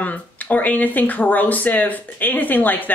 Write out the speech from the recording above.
or anything corrosive, anything like that.